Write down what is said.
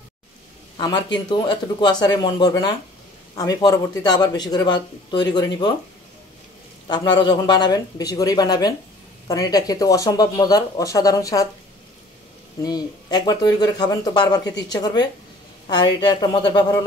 আমার কিন্তু এতটুকু আচারে মন ভরবে না, আমি পরবর্তীতে আবার বেশি করে তৈরি করে নিব। আপনারাও যখন বানাবেন বেশি করেই বানাবেন, কারণ এটা খেতে অসম্ভব মজার, অসাধারণ স্বাদ। একবার তৈরি করে খাবেন তো বারবার খেতে ইচ্ছা করবে। আর এটা একটা মজার ব্যাপার হলো।